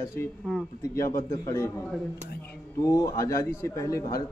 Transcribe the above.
ऐसे प्रतिज्ञाबद्ध खड़े हैं। तो आज़ादी से पहले भारत।